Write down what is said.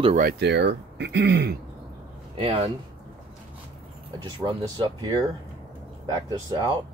Right there. And I just run this up here, back this out.